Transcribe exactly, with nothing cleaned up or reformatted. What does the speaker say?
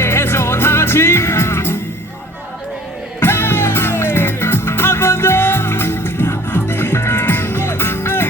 해줘. 다 같이 한 번 더.